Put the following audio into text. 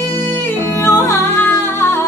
Oh,